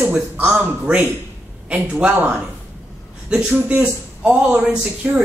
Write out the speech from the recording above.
With I'm great and dwell on it. The truth is, all our insecurities.